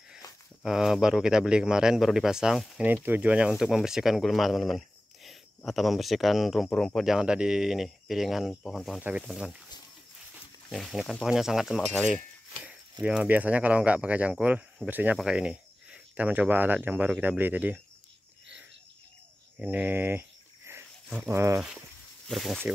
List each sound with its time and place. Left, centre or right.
0.7 s speech: centre
2.8 s speech: right
3.4 s speech: centre
6.7 s speech: centre
7.0 s speech: centre
10.7 s speech: centre
13.0 s speech: right
15.1 s speech: centre
19.6 s a sound: right
21.3 s speech: right
22.3 s speech: centre